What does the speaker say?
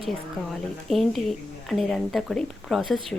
చేసుకోవాలి, ఏంటి అనేది అంతా కూడా ఇప్పుడు ప్రాసెస్.